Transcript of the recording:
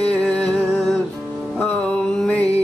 Of me.